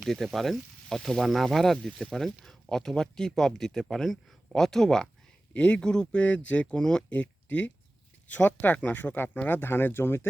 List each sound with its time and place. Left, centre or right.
0.3 s speech: centre
5.5 s speech: left
6.7 s speech: centre
7.1 s speech: left